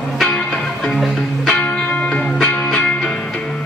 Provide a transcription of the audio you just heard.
(no speech)